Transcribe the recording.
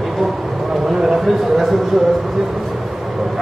Enhorabuena, gracias. Gracias, muchas gracias, presidente.